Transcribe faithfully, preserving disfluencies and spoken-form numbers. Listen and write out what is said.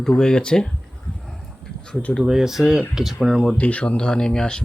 ডুবে গেছে, সূর্য ডুবে গেছে, কিছুক্ষণের মধ্যেই সন্ধ্যা নেমে আসবে।